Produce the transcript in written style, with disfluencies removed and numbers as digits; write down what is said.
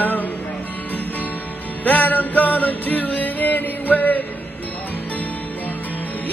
That I'm gonna do it anyway.